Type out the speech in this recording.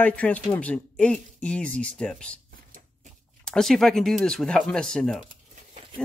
Transforms in 8 easy steps. Let's see if I can do this without messing up.